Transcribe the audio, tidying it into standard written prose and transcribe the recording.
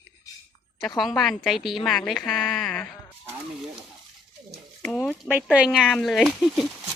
เจ้าของบ้านใจดีมากเลยค่ะ ขายไม่เยอะหรอกครับ โอ้ใบเตยงามเลย